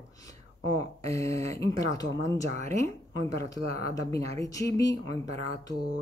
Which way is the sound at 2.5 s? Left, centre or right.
Right.